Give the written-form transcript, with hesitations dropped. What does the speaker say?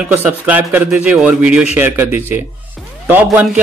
को सब्सक्राइब कर दीजिए और वीडियो शेयर कर दीजिए। टॉप 1 के।